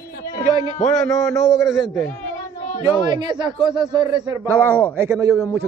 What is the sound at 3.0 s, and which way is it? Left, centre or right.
A man's voice, centre.